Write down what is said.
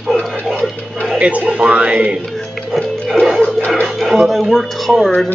It's fine. But I worked hard.